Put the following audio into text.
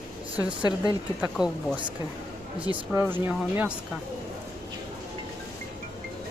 Сердельки та ковбаски зі справжнього м'яска.